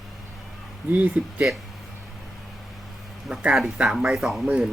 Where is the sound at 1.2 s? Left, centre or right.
Right.